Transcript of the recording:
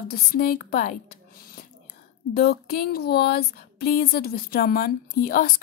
The snake bite. The king was pleased with Raman. He asked.